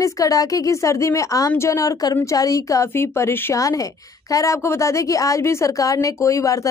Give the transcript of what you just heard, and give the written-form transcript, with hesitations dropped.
इस कड़ाके की सर्दी में आमजन और कर्मचारी काफी परेशान है। खैर, आपको बता दें कि आज भी सरकार ने कोई वार्ता।